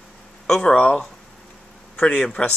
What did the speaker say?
Overall, pretty impressive.